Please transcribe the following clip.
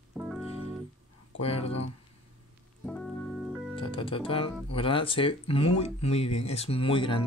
De acuerdo. Ta, ta, ta, ta, ¿verdad? Se ve muy muy bien, es muy grande.